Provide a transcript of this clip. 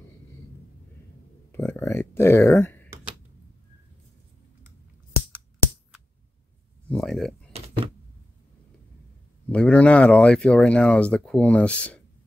Put it right there. And light it. Believe it or not, all I feel right now is the coolness.